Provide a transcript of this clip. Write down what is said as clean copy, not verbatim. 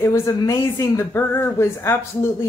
It was amazing. The burger was absolutely